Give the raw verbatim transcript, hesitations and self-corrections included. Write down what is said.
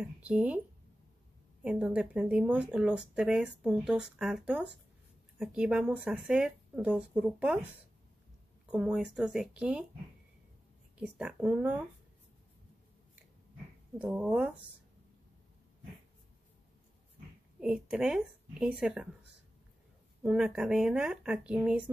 Aquí en donde prendimos los tres puntos altos, aquí vamos a hacer dos grupos como estos de aquí. Aquí está uno, dos y tres, y cerramos una cadena aquí mismo.